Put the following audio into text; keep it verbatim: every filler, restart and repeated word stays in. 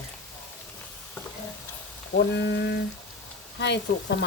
คน ให้สุกสม่